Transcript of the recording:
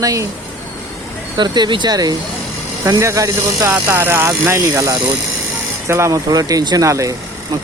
नाही. तर ते बिचारे संध्याकाळी बोलतो, आता अरे आज नाही निघाला रोज, चला मग थोडं टेन्शन आलंय. मग.